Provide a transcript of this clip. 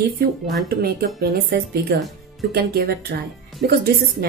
If you want to make your penis size bigger, you can give a try, because this is